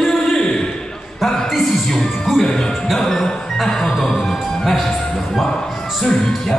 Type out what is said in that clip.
Oyez! Par décision du gouverneur du Nord, intendant de notre majesté le roi, celui qui a